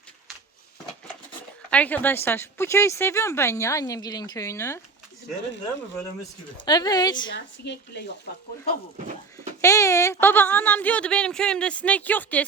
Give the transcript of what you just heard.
Arkadaşlar bu köyü seviyorum ben ya, annemgilin köyünü. Serin değil mi böyle mis gibi? Evet. Ya sinek bile yok bak, görüyor musun? Baba anam diyordu benim köyümde sinek yok diye.